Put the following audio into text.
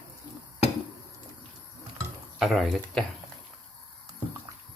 อร่อยแล้วจ้ะ